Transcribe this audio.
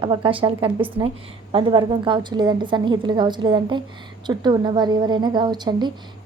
అవకాశాలు కనిపిస్తున్నాయి. బంధువర్గం కావచ్చు, లేదంటే సన్నిహితులు కావచ్చు, లేదంటే చుట్టూ ఉన్నవారు ఎవరైనా కావచ్చండి.